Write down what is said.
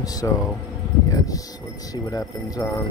So yes, let's see what happens on